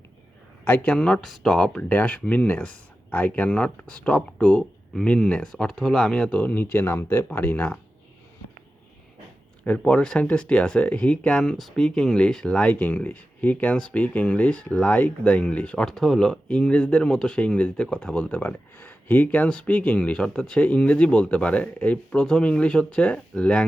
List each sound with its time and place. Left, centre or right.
0.6 s speech: left
0.9 s speech: centre
9.6 s speech: centre